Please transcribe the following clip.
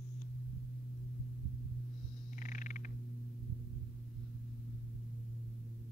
(no speech)